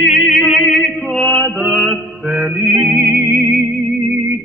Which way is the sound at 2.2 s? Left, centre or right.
Centre.